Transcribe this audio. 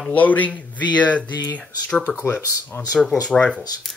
Loading via the stripper clips on surplus rifles.